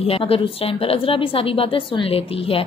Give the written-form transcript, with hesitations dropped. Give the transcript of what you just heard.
है। मगर उस टाइम पर अजरा भी सारी बातें सुन लेती है।